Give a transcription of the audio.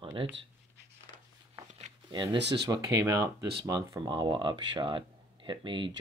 On it. And this is what came out this month from AWA Upshot. Hit Me,